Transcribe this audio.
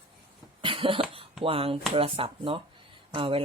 วางโทรศัพท์เนาะ เวลา